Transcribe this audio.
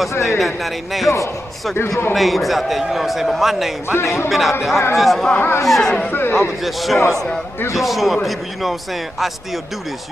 Now they names, certain people names out there, you know what I'm saying? But my name been out there. I was just showing people, you know what I'm saying? I still do this.